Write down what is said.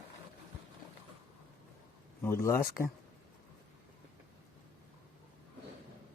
Будь ласка.